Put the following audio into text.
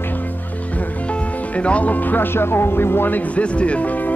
In all of Prussia, only one existed.